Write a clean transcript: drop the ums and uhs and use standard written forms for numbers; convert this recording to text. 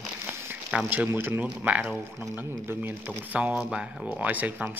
ដើមឈើមួយចំនួនពិបាករកក្នុងហ្នឹងដូចមានទងសបាទឲ្យសេ5។